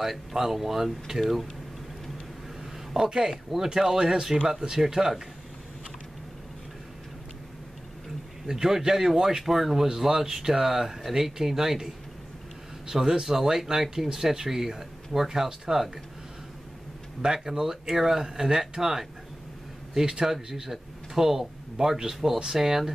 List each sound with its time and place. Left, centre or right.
0.0 s speech: centre
3.1 s speech: centre
8.5 s speech: centre
17.2 s speech: centre